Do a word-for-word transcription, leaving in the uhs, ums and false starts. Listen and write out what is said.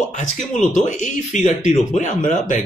আজকে মূলত এই ফিগারটির ওপরে আমরা।